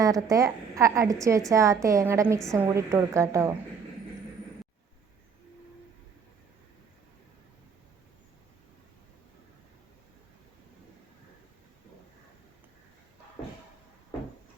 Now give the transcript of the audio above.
നേരത്തെ അടിച്ചു വെച്ച ആ തേങ്ങയുടെ മിക്സും കൂടി ഇട്ട് കൊടുക്കുക കേട്ടോ.